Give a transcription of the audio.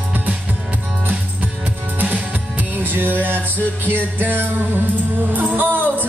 Angel, I took you down. Oh, to